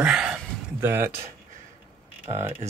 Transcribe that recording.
That is